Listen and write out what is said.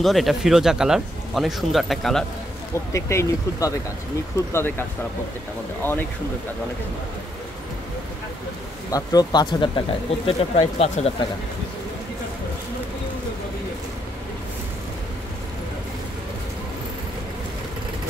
এটা ফিরোজা কালার, অনেক সুন্দর একটা কালার। প্রত্যেকটাই নিখুঁতভাবে কাজ, নিখুঁতভাবে কাজ করা প্রত্যেকটার মধ্যে অনেক সুন্দর কাজ, অনেক সুন্দর। মাত্র 5000 টাকায়, প্রত্যেকটা প্রাইস 5000 টাকা।